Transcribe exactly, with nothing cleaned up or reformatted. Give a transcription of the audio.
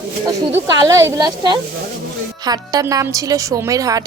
শুধু কালো এই ব্লাউজটা। হাটটার নাম ছিল সোমের হাট।